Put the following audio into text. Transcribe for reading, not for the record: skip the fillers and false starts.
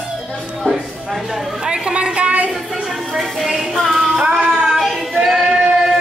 All right, come on, guys. Let's sing happy birthday. Happy birthday.